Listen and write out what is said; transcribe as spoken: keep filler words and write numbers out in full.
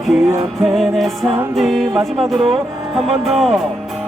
그 앞에 내 삶들. 마지막으로 한 번 더.